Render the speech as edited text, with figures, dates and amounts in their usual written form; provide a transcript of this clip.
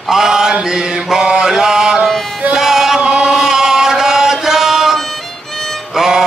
Ani bola.